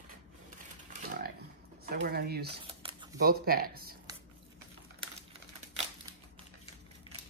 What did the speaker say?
All right, so we're gonna use both packs.